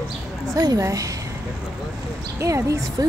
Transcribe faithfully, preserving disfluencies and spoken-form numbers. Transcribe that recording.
So anyway, yeah, these food.